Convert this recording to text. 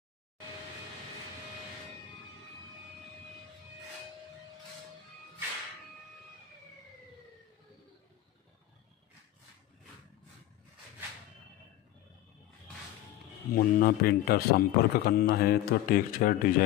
Munna painter संपर्क करना है तो टेक्सचर डिजाइन।